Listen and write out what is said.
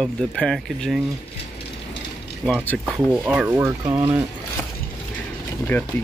Of the packaging, lots of cool artwork on it. We got the